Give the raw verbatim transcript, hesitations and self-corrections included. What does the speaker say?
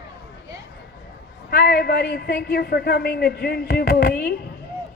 Hi, everybody. Thank you for coming to June Jubilee.